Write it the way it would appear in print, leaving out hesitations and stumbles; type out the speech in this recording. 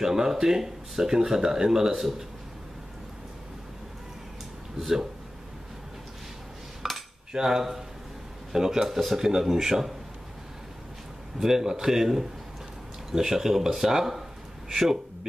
שאמרתי, סכין חדה, אין מה לעשות. זהו. עכשיו אני לוקח את הסכין הגמישה ומתחיל לשחרר בשר. שוב.